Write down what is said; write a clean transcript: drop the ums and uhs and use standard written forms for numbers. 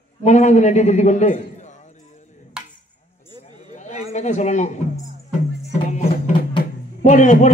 மனமார்ந்த நன்றி தெரிவித்துக் கொண்டு இனிமேல் தான் சொல்லணும். ஆமாம், போடுங்க போடுங்க.